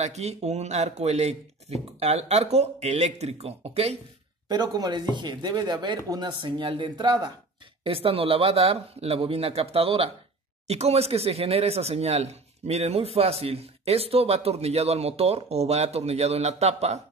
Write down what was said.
Aquí un arco eléctrico, ¿ok? Pero como les dije, debe de haber una señal de entrada. Esta nos la va a dar la bobina captadora. ¿Y cómo es que se genera esa señal? Miren, muy fácil. Esto va atornillado al motor o va atornillado en la tapa.